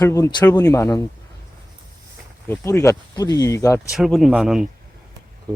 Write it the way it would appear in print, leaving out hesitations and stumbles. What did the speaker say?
철분이 많은 그 뿌리가 철분이 많은.